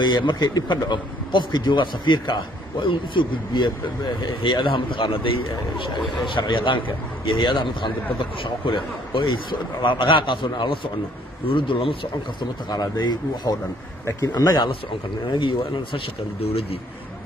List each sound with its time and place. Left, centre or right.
0.0 s a man's voice: left
7.2 s a man's voice: left
14.0 s speech: left
15.2 s speech: left